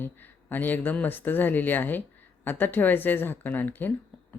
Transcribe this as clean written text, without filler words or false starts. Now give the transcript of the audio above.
आणि एकदम मस्त झालेली आहे. आता ठेवायचं आहे झाकण आणखीन.